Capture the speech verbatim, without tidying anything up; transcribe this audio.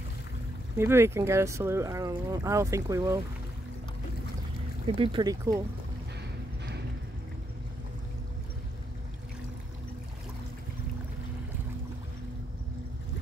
Maybe we can get a salute. I don't know. I don't think we will. It'd be pretty cool.